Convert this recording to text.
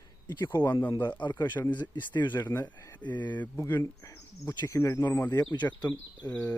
İki kovandan da arkadaşların isteği üzerine bugün bu çekimleri normalde yapmayacaktım.